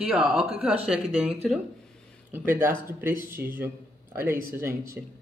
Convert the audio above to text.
E ó, o que eu achei aqui dentro. Um pedaço de prestígio. Olha isso, gente.